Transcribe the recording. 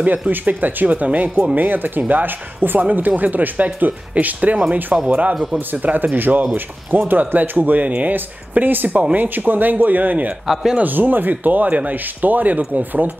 A tua expectativa também, comenta aqui embaixo. O Flamengo tem um retrospecto extremamente favorável quando se trata de jogos contra o Atlético Goianiense, principalmente quando é em Goiânia. Apenas uma vitória na história do confronto.